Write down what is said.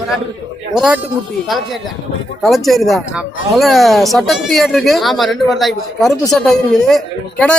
ஒரு ஆட்டு குட்டி. தலைச்சேரி தான். நல்ல சட்டை குட்டியாட்டு இருக்கு. ஆமா, ரெண்டு வாரம் தான். கருப்பு சட்டை இருக்குது. கிடா.